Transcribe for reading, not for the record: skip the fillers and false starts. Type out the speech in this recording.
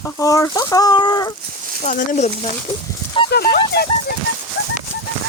Ха-ха-ха. Ладно, не будемо грати.